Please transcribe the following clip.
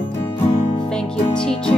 Thank you, teachers.